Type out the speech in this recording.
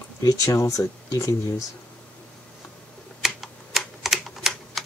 8 channels that you can use.